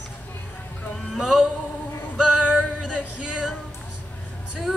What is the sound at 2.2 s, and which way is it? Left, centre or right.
Male singing, centre.